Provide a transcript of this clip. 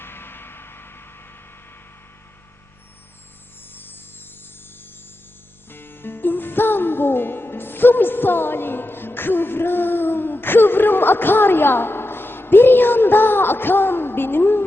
İnsan bu, su misali kıvrım kıvrım akar ya. Bir yanda akan benim.